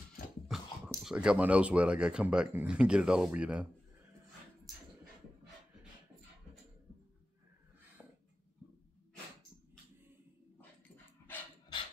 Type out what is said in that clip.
I got my nose wet. I got to come back and get it all over you now.